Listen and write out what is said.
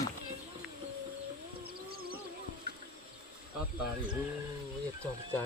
Bắt ta đi, cho cha.